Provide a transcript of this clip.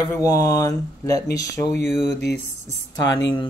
Everyone, let me show you this stunning